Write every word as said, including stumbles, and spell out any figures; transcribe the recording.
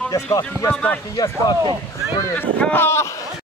Yes, Clarky, yes, Clarky, yes, Clarky. Brilliant.